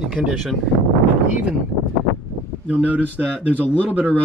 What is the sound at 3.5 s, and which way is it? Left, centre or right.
Speech, right.